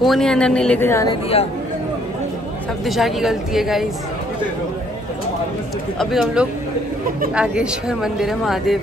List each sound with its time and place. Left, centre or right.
0.0 s speech: centre
1.3 s speech: left
2.9 s speech: centre
5.9 s speech: centre